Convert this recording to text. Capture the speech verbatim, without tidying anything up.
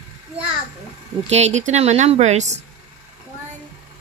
Flag. Okay, dito naman numbers. One.